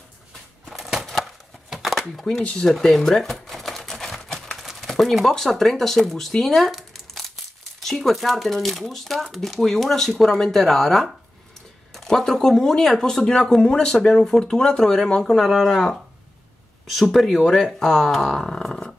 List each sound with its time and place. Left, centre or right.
0.7 s a sound: centre
1.2 s chopping: centre
2.4 s typewriter: centre
4.6 s a sound: centre
5.3 s speech: centre
6.7 s crumpling: centre
7.8 s speech: centre
15.2 s speech: centre